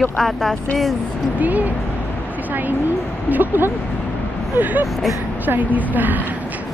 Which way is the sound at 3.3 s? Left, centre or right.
Right.